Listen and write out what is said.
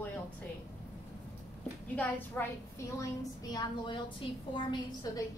Loyalty. You guys write feelings beyond loyalty for me so that